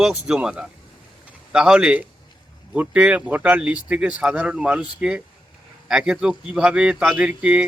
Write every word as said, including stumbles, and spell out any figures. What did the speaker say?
Box জমাদার। তাহলে ভোটে voter list থেকে সাধারণ মানুষকে একে তো কিভাবে তাদেরকে।